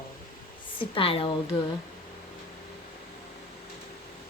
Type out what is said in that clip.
Süper oldu.